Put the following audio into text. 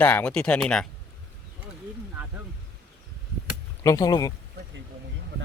ด่างว่าติแถวนี้นะ โอ้ หินหนาเทิง ลงทางลุ่ม ไปถือบ่หินบ่น